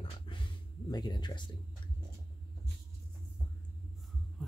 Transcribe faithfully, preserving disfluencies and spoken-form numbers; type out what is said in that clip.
Not. Make it interesting.